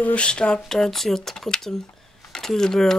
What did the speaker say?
Stock darts, you have to put them through the barrel.